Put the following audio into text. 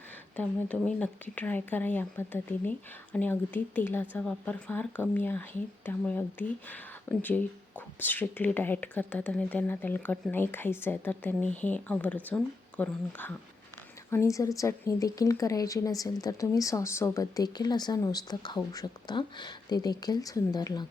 त्यामुळे तुम्ही नक्की ट्राय करा या पद्धतीने. आणि अगदी तेलाचा वापर फार कमी आहे, त्यामुळे अगदी जे खूप स्ट्रिक्टली डाएट करतात आणि त्यांना तेलकट नाही खायचं आहे तर त्यांनी हे आवर्जून करून खा. आणि जर चटणी देखील करायची नसेल तर तुम्ही सॉससोबत देखील असं नुसतं खाऊ शकता, ते देखील सुंदर लागतं.